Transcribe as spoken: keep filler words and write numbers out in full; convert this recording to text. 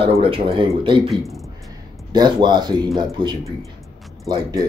Over there trying to hang with they people. That's why I say he not pushing P like that.